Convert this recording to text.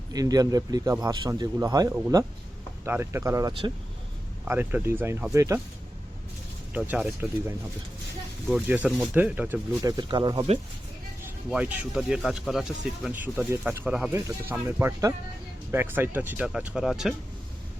Indian replica version যেগুলো হয় ওগুলা। আরেকটা কালার আছে, আরেকটা ডিজাইন হবে এটা। এটা হচ্ছে আরেকটা ডিজাইন হবে গর্জিয়াসের মধ্যে। এটা হচ্ছে ব্লু টাইপের কালার হবে, হোয়াইট সুতা দিয়ে কাজ করা আছে, সিকোয়েন্স সুতা দিয়ে কাজ করা হবে। এটা হচ্ছে সামনের পার্টটা, ব্যাক সাইডটা ছিটা কাজ করা আছে।